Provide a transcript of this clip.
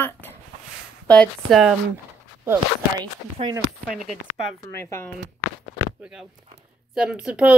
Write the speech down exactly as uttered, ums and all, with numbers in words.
But some, well, sorry, I'm trying to find a good spot for my phone. Here we go. Some supposed